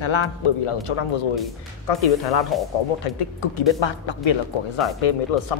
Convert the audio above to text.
Thái Lan, bởi vì là ở trong năm vừa rồi các team Thái Lan họ có một thành tích cực kỳ bết bát, đặc biệt là của cái giải PMSL.